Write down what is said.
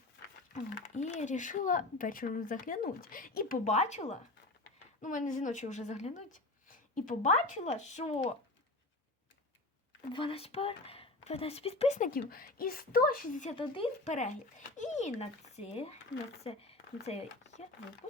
І вирішила вечором заглянути. І побачила, ну, мене ночі вже заглянуть. І побачила, що 12 підписників і 161 перегляд. І на цей випуск.